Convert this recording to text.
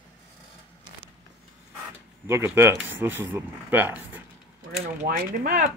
Look at this. This is the best. We're going to wind him up.